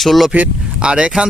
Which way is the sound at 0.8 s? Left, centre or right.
Right.